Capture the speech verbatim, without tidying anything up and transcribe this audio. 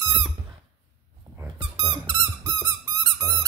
(no speech)